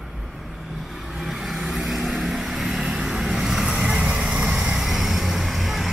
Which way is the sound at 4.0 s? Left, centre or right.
Right.